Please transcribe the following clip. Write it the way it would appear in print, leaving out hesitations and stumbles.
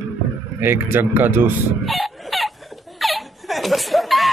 एक जग का जूस।